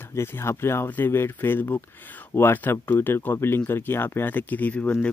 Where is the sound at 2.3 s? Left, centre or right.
Left.